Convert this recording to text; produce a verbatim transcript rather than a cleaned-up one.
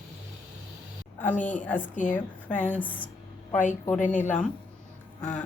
আমি আজকে French fry করে নিলাম।